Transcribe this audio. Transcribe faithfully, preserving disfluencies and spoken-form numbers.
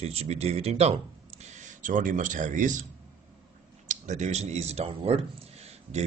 It should be deviating down. So what we must have is the deviation is downward.